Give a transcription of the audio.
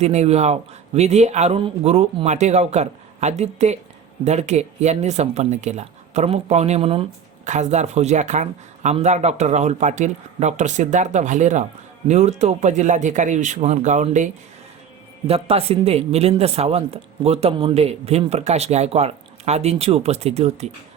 विवाह विधी अरुण गुरु माटेगावकर, आदित्य धडके यांनी संपन्न केला. प्रमुख पाहुणे म्हणून खासदार फौजिया खान, आमदार डॉक्टर राहुल पाटील, डॉक्टर सिद्धार्थ भालेराव, निवृत्त उपजिल्हाधिकारी विश्वमोहन गावंडे, दत्ता शिंदे, मिलिंद सावंत, गौतम मुंडे, भीमप्रकाश गायकवाड आदींची उपस्थिती होती.